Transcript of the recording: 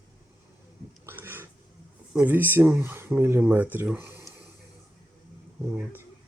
8 міліметрів. От.